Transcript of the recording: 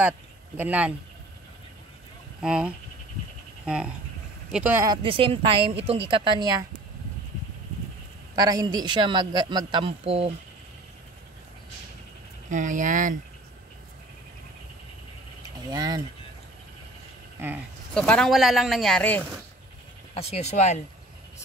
Ganan. Oh. Oh. Ito at the same time, itong gikatan niya para hindi siya magtampo. Oh, ayan. Ayan. So parang wala lang nangyari. As usual.